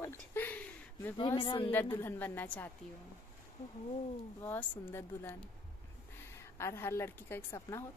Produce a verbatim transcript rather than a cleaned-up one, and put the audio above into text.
मैं बहुत सुंदर दुल्हन बनना चाहती हूँ। बहुत सुंदर दुल्हन। और हर लड़की का एक सपना होता।